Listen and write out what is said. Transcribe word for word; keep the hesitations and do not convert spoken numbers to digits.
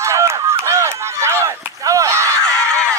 Kawan, kawan, kawan, kawan.